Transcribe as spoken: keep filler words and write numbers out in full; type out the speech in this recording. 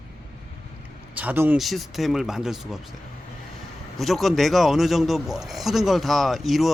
자동 시스템을 만들 수가 없어요. 무조건 내가 어느 정도 모든 걸 다 이루어.